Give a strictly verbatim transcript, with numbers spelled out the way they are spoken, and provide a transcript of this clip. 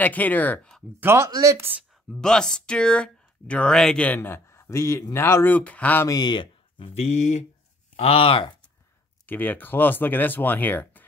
Eradicator Gauntlet Buster Dragon, the Narukami V R. Give you a close look at this one here.